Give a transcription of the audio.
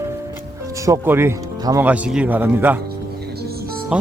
추억거리 담아가시기 바랍니다.